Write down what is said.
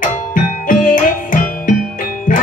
Is.